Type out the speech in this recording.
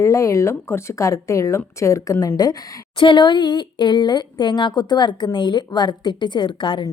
എള്ളും കുറച്ച് കറുത്ത എള്ളും ചേർക്കുന്നുണ്ട്. ചിലർ ഈ എള്ള് തേങ്ങാക്കൊത്ത് വറുക്കുന്നതിൽ വറുത്തിട്ട് ചേർക്കാറുണ്ട്.